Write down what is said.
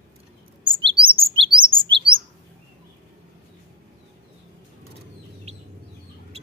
(no speech)